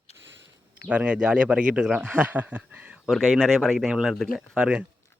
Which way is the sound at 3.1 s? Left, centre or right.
Centre.